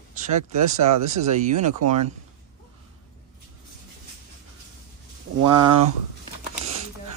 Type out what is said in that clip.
Check this out. This is a unicorn. Wow.